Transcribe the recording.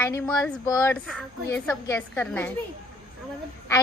Animals, birds, ये सब guess करना है.